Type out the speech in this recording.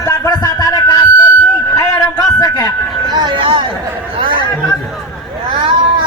তারপরে সাতারে কাজ করছি, এই এরকম করছে কে?